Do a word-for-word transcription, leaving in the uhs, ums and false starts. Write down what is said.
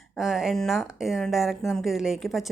എണ്ണ ഡയറക്റ്റ് നമുക്കിതിലേക്ക് പച്ച.